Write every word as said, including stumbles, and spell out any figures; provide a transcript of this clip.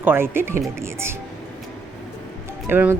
কড়াইতে ঢেলে দিয়েছি। এবার।